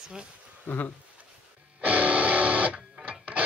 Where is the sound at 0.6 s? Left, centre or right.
Left.